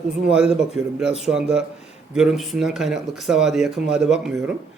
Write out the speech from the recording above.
Uzun vadede bakıyorum. Biraz şu anda görüntüsünden kaynaklı kısa vade, yakın vade bakmıyorum.